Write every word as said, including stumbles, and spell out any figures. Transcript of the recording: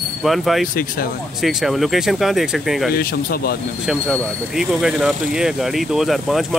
One five six seven six seven. Location कहाँ देख सकते हैं गाड़ी? ये शमशाबाद में। शमशाबाद में, ठीक हो गया जनाब। तो ये है गाड़ी दो हज़ार पाँच।